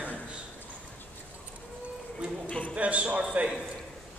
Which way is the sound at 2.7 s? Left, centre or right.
Right.